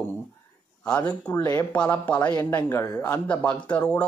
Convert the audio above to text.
அதுக்குள்ளே பல பல எண்ணங்கள். அந்த பக்தரோட.